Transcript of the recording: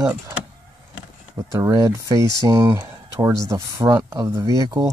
Up with the red facing towards the front of the vehicle.